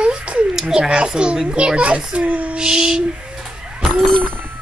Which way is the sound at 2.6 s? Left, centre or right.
Centre.